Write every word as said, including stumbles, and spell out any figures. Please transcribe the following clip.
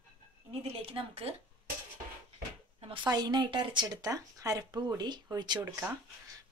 ഇനി ഇതിലേക്ക് നമുക്ക് നമ്മൾ ഫൈനായിട്ട് അരച്ചെടുത്ത അരപ്പ് കൂടി ഒഴിച്ചു കൊടുക്കാം.